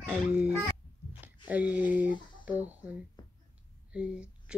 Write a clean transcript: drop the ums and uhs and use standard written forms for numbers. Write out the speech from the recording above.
البخل.